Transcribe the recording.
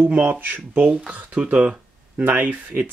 Much bulk to the knife.